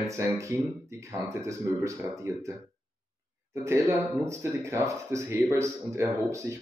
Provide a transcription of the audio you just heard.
Sein Kinn die Kante des Möbels radierte. Der Teller nutzte die Kraft des Hebels und erhob sich.